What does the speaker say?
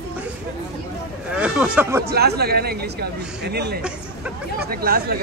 Class लगाया ना English का अभी अनिल ने, उसने क्लास लगाया।